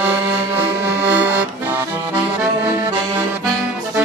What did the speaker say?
(no speech)